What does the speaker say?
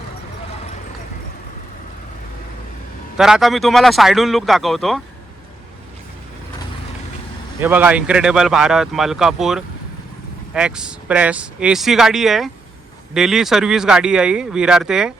तर आता मी तुम्हाला साईडून लुक दाखवतो. हे बघा, incredible Bharat Malkapur express AC गाडी आहे, डेली सर्व्हिस गाडी आहे ही, विरार ते.